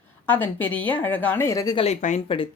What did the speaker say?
அதன் பெரிய அழகான இறகுகளை பயன்படுத்தி.